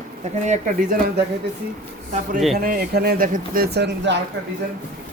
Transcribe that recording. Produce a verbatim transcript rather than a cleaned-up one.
এখানে একটা ডিজাইন আমি দেখাইতেছি। তারপরে জি। এখানে এখানে দেখাইতেছেন যে আরেকটা ডিজাইন।